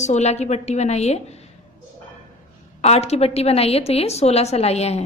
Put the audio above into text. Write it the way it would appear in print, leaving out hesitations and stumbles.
16 की पट्टी बनाइए, 8 की पट्टी बनाइए, तो ये 16 सिलाइयाँ हैं।